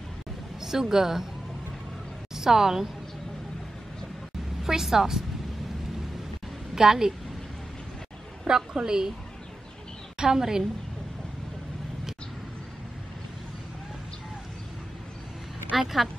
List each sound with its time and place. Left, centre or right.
0.6 s speech: centre
2.3 s a woman's voice: centre
4.7 s a woman's voice: centre
6.7 s a woman's voice: centre
8.5 s a woman's voice: right
10.1 s a woman's voice: centre
15.7 s speech: centre